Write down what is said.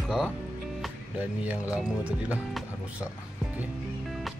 Tukar. Dan ni yang lama tadi lah, dah rosak. Okey.